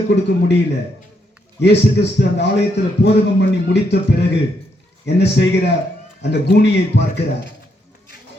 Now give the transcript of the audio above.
கொடுக்க முடியல. இயேசு கிறிஸ்து அந்த ஆலயத்தில் போதகம் பண்ணி முடித்த பிறகு என்ன செய்கிறார்? அந்த கூனியை பார்க்கிறார்.